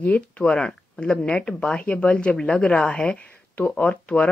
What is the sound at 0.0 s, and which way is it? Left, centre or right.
Speech, left.